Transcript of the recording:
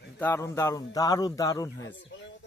দারুণ দারুণ দারুণ দারুণ হয়েছে।